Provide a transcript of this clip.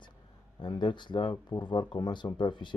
index là pour voir comment on peut afficher.